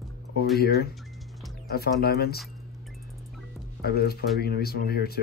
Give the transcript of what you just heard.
Over here, I found diamonds. I bet there's probably going to be some over here too.